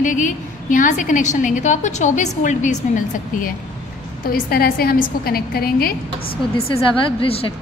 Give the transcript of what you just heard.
मिलेगी। यहाँ से कनेक्शन लेंगे तो आपको 24 वोल्ट भी इसमें मिल सकती है। तो इस तरह से हम इसको कनेक्ट करेंगे। So this is our bridge.